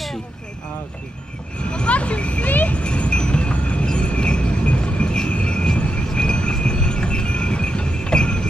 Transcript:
Ah, ok. Papa, tu me suis?